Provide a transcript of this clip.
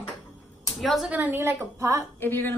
You're also gonna need like a pot if you're gonna